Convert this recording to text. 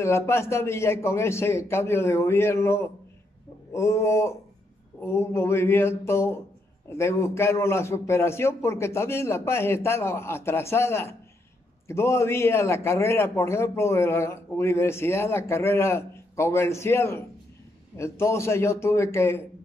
En La Paz también ya con ese cambio de gobierno hubo un movimiento de buscar una superación, porque también La Paz estaba atrasada. No había la carrera, por ejemplo, de la universidad, la carrera comercial. Entonces yo tuve que